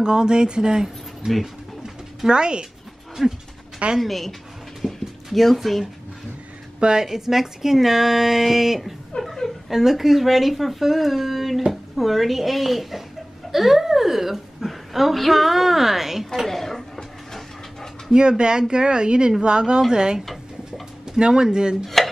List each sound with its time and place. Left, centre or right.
0.0 s speech: centre
1.8 s bird: right
4.0 s speech: centre
4.8 s a sound: centre
6.8 s a woman's voice: right
7.1 s speech: centre
9.2 s a sound: centre
9.7 s a woman's voice: centre
16.4 s a sound: centre
18.4 s speech: right
21.8 s dishes: centre